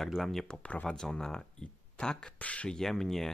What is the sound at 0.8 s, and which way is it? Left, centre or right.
Speech, centre.